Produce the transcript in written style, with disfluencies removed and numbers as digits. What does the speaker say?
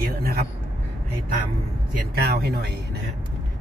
เยอะนะครับ ให้ตามเซียนก้าวให้หน่อยนะฮะ